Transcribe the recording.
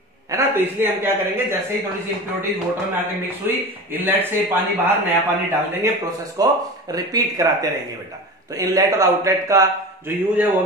है ना। तो इसलिए हम क्या करेंगे, जैसे ही थोड़ी सी इंप्योरिटीज वाटर में आके मिक्स हुई, इनलेट से पानी बाहर, नया पानी डाल देंगे, प्रोसेस को रिपीट कराते रहेंगे बेटा। तो इनलेट और आउटलेट का जो यूज है वो।